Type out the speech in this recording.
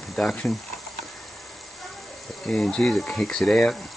Production. And geez, it kicks it out.